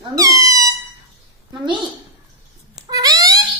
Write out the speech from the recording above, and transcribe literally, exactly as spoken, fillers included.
Mummy, mummy.